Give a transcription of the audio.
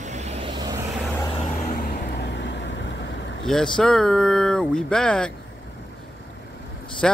Yes, sir. We back.